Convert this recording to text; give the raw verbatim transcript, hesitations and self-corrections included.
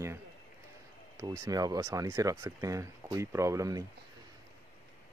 हैं, तो इसमें आप आसानी से रख सकते हैं, कोई प्रॉब्लम नहीं।